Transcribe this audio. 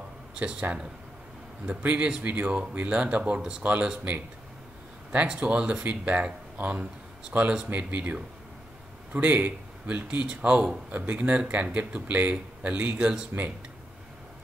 Chess Channel. In the previous video, we learnt about the Scholar's Mate. Thanks to all the feedback on Scholar's Mate video. Today, we'll teach how a beginner can get to play a legal's mate.